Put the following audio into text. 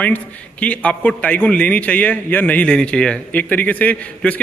Points कि आपको Tiguan लेनी चाहिए या नहीं लेनी चाहिए। एक तरीके से जो इसके